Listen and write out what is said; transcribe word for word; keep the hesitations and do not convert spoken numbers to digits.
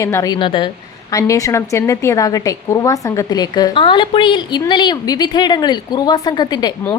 എന്നറിയുന്നത്. അന്വേഷണം ചെന്നെത്തിയതാകട്ടെ കുറുവാ സംഘത്തിലേക്ക്. ആലപ്പുഴയിൽ ഇന്നലെയും വിവിധയിടങ്ങളിൽ കുറുവാ സംഘത്തിന്റെ.